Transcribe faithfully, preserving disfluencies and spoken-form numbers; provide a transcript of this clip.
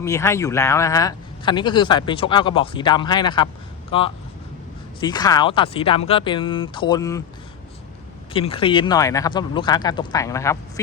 มีให้อยู่แล้วนะฮะ คันนี้ก็คือใส่เป็นโช้คอัพกระบอกสีดำให้นะครับ ก็ สีขาวตัดสีดำก็เป็นโทน clean clean หน่อยนะครับสำหรับลูกค้าการตกแต่งนะครับ